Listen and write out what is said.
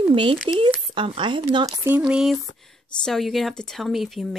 Made these? I have not seen these, so you're gonna have to tell me if you made.